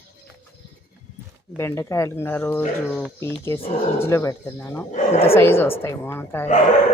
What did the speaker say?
బెండకాయలు ఇంకా రోజు పీకేసి ఫ్రిడ్జ్లో పెడుతున్నాను. ఇంత సైజు వస్తాయి వంకాయలు.